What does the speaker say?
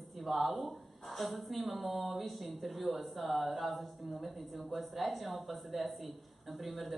Festivalu, pa sad snimamo više intervjua sa različitim umetnicima koje srećemo, pa se desi, na primer, da